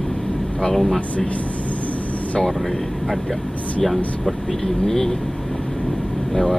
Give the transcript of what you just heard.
Kalau masih sore agak siang seperti ini, lewat.